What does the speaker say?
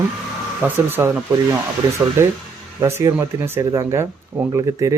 வசூல் சாதனை புரியும் அப்படின்னு சொல்லிட்டு ரசிகர் மத்தியிலும் சரிதாங்க. உங்களுக்கு தெரியும்.